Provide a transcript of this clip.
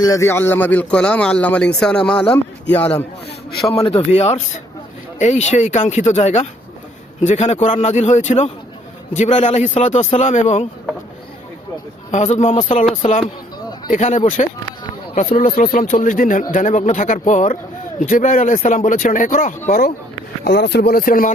আল্লাযী আল্লামা বিল কলাম আল্লামাল ইনসানা মা লাম ইয়ালাম। সম্মানিত ভিউয়ার্স, এই সেই কাঙ্ক্ষিত জায়গা যেখানে কোরআন নাজিল হয়েছিল। জিবরাইল আলাইহিস সালাতু ওয়াসসালাম এবং হযরত মুহাম্মদ সাল্লাল্লাহু আলাইহি সাল্লাম এখানে বসে রাসূলুল্লাহ সাল্লাল্লাহু আলাইহি সাল্লাম 40 দিন ধ্যানে মগ্ন থাকার পর জিবরাইল আলাইহিস সালাম বলেছিলেন, ইকরা, পড়ো। আল্লাহ রাসূল বলেছিলেন, মা।